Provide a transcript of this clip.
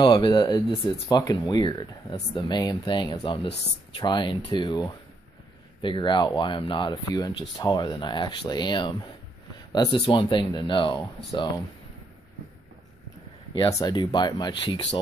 It's fucking weird. That's the main thing, is I'm just trying to figure out why I'm not a few inches taller than I actually am. That's just one thing to know. So, yes, I do bite my cheeks a